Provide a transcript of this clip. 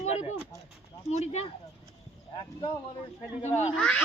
মুড়ি যা।